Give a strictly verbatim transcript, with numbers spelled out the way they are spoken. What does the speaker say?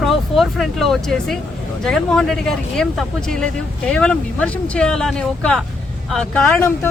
Four front లో వచ్చేసి జగన్మోహన్ రెడ్డి గారు ఏం తప్పు చేయలేదు, కేవలం విమర్శం చేయాలనే ఒక ఆ, కారణంతో.